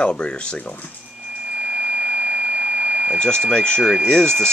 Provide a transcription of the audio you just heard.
Calibrator signal. And just to make sure it is the